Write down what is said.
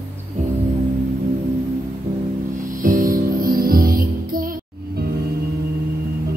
Like.